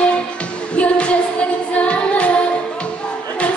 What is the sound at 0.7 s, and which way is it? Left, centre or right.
Music of asia, left.